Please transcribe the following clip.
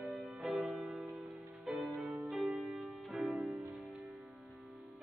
(no speech)